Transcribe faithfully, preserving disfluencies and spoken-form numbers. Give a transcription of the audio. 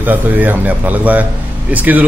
था, तो ये हमने अपना लगवाया। इसकी जरूरत।